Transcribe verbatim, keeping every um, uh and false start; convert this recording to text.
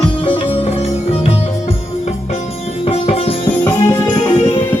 (no speech)